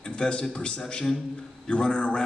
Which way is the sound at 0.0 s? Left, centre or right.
Left.